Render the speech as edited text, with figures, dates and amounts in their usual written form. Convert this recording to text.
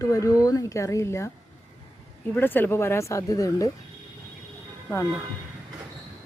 വരുമോയെന്ന് എനിക്കറിയില്ല. ഇവിടെ ചിലപ്പോൾ വരാൻ സാധ്യതയുണ്ട്. വേണ്ട.